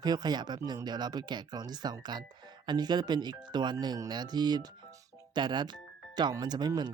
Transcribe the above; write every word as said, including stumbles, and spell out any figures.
เพี้ยวขยะแป๊บหนึ่งเดี๋ยวเราไปแกะกล่องที่สองกัน อันนี้ก็จะเป็นอีกตัวหนึ่งนะที่ แต่ละกล่องมันจะไม่เหมือน